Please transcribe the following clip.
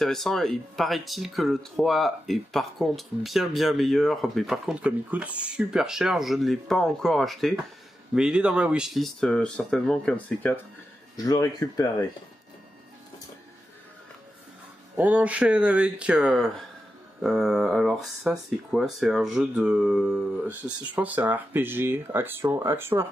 Intéressant, il paraît-il que le 3 est par contre bien bien meilleur, mais par contre comme il coûte super cher, je ne l'ai pas encore acheté, mais il est dans ma wishlist, certainement qu'un de ces quatre, je le récupérerai. On enchaîne avec... alors ça c'est quoi? C'est un jeu de... Je pense que c'est un RPG, action.